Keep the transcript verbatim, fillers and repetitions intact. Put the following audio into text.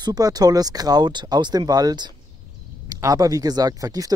Super tolles Kraut aus dem Wald. Aber wie gesagt, vergiftet.